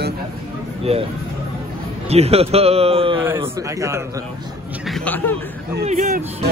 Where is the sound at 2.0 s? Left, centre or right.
Centre.